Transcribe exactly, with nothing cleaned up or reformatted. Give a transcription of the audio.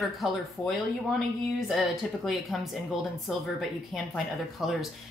Color foil you want to use. Uh, typically it comes in gold and silver, but you can find other colors.